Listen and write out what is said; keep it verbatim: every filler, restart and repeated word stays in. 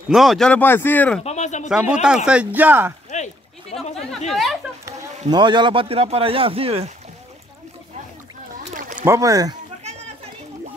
No, yo les voy a decir, zambútanse ya. No, yo los voy a tirar para allá, sí, ve. Vamos pues.